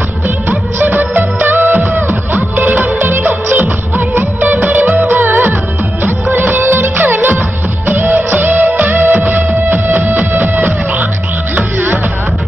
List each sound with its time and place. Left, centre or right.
0.5 s music of bollywood: right
2.0 s music: right